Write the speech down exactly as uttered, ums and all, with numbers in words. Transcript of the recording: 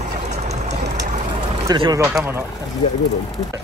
Didn't see whether got a camera or not. Did you get a good one?